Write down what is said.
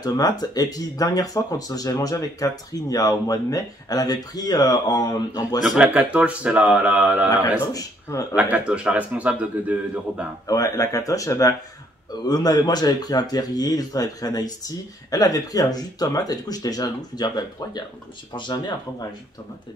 Tomate. Et puis, dernière fois, quand j'ai mangé avec Catherine, il y a au mois de mai, elle avait pris en boisson. Donc la Catoche, c'est La catoche. La Catoche, la responsable de Robin. Ouais, la catoche, eh ben, moi j'avais pris un Perrier, les autres avaient pris un iced tea. Elle avait pris un jus de tomate et du coup j'étais jaloux. Je me dis, ah ben pourquoi je pense jamais à prendre un jus de tomate.